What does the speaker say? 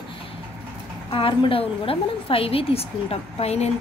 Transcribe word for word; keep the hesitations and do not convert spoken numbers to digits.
Arm down కూడా మనం ఫైవే తీసుకుంటాం. పైన.